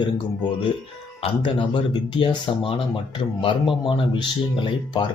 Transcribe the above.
நெருங்கும் போது அந்த நபர் வித்தியாசமான மற்றும் மர்மமான விஷயங்களை பார்க்க.